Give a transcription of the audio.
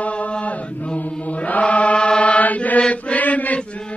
N'umurage twimitse.